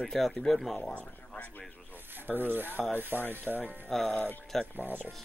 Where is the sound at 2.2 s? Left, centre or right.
Right.